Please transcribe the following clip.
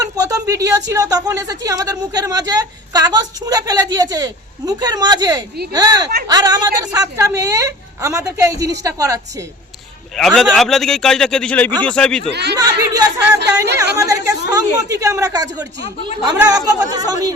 প্রথম ভিডিও ছিল তখন এসেছি, আমাদের মুখের মাঝে কাগজ ছুঁড়ে ফেলে দিয়েছে মুখের মাঝে। হ্যাঁ, আর আমাদের সাতটা মেয়ে আমাদেরকে এই জিনিসটা করাচ্ছে। আপনাদেরকে এই কাজটা কে দিয়েছিল? এই বিডিও সাহেবই তো? না, বিডিও সাহেব দেয়নি আমাদেরকে, সংহতিকে আমরা কাজ করছি, আমরা অগ্রগতি।